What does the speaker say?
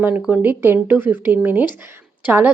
అనుకోండి 10 to 15 minutes చాలా.